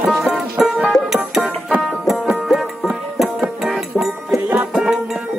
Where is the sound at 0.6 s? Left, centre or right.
Centre.